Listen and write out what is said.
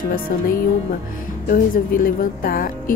Motivação nenhuma, eu resolvi levantar e